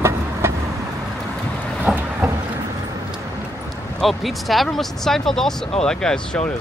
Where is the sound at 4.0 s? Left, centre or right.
Centre.